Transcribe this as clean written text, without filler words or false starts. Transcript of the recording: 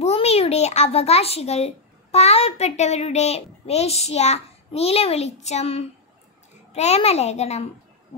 ഭൂമിയുടെ അവകാശികൾ, പാവപ്പെട്ടവരുടെ വേശ്യ, നീലവെളിച്ചം, പ്രേമലേഖനം.